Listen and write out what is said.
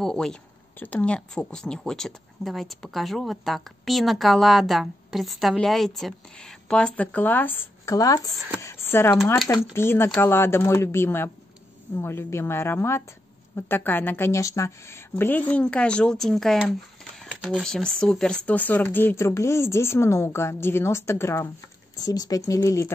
Ой, что-то мне фокус не хочет. Давайте покажу вот так. Пина-колада. Представляете? Паста Клац с ароматом пина-колада. Мой любимый аромат. Вот такая она, конечно, бледненькая, желтенькая. В общем, супер. 149 рублей. Здесь много. 90 грамм. 75 мл.